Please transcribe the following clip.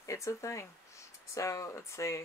It's a thing. So, let's see.